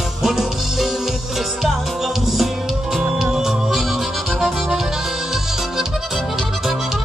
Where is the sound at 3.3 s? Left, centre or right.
Centre.